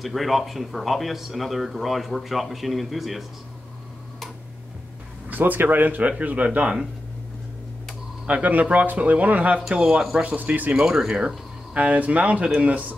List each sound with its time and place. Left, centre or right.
0.0 s speech: centre
5.3 s speech: right; by 6.9 s centre
8.3 s speech: right
9.7 s speech: centre
10.2 s speech: right
10.7 s speech: centre
11.7 s speech: right